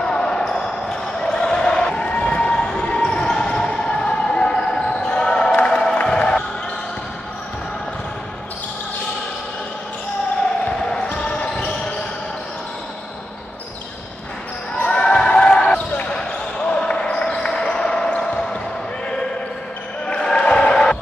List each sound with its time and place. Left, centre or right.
0.0 s basketball bounce: centre
5.7 s music: centre
6.0 s basketball bounce: centre
10.8 s basketball bounce: centre
14.9 s basketball bounce: left
20.1 s music: centre